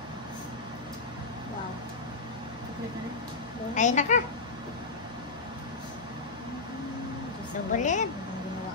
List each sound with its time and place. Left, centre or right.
3.7 s a woman's voice: left
7.7 s a woman's voice: left